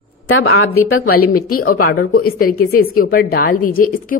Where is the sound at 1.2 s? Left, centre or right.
Left.